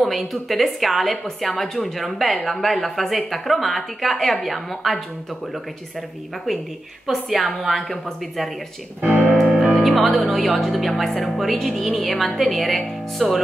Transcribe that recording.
Come in tutte le scale possiamo aggiungere una bella, bella frasetta cromatica e abbiamo aggiunto quello che ci serviva, quindi possiamo anche un po' sbizzarrirci. Ad ogni modo noi oggi dobbiamo essere un po' rigidini e mantenere solo